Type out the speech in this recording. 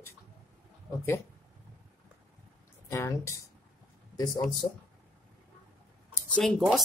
Okay, and this also. So in Gauss